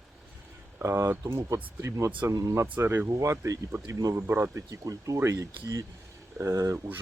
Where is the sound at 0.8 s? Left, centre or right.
Right.